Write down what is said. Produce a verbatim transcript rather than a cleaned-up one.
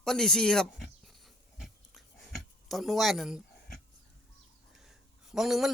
วันที่สี่ครับ ตอนเมื่อวานนั้น บางหนึ่งมัน